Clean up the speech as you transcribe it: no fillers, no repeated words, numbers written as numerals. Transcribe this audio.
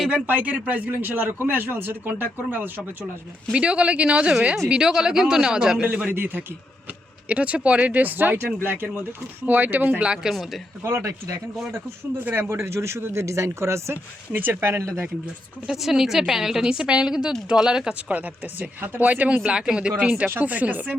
নেবেন পাইকারি প্রাইসগুলো ইনশাআল্লাহ আরো কমে আসবে। আমাদের সাথে কন্ট্যাক্ট করবেন, আমাদের শপে চলে আসবেন। ভিডিও কলে কি নেওয়া যাবে? ভিডিও কলে কিন্তু নেওয়া যাবে। ডেলিভারি দিয়ে থাকি। এটা হচ্ছে পরের ড্রেসটা, white and black এর মধ্যে, খুব সুন্দর হোয়াইট এবং ব্ল্যাক এর মধ্যে। গলাটা একটু দেখেন, গলাটা খুব সুন্দর করে এমব্রয়ডারি জরি সুতো দিয়ে ডিজাইন করা আছে। নিচের প্যানেলটা দেখেন ভিউয়ার্স, খুব এটা হচ্ছে নিচের প্যানেলটা, নিচের প্যানেল কিন্তু ডলারের কাজ করা থাকতেছে। হোয়াইট এবং ব্ল্যাক এর মধ্যে প্রিন্টটা খুব সুন্দর।